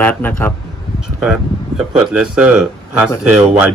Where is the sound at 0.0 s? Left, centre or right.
Centre.